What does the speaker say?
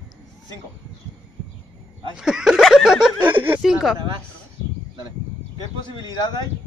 5. Ay. 5. Dale. ¿Qué posibilidad hay?